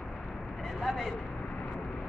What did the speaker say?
I love it.